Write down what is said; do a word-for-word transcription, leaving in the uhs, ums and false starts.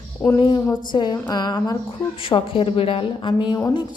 উনি হচ্ছে আমার খুব শখের বিড়াল। আমি অনেক।